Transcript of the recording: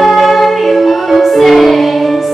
You say.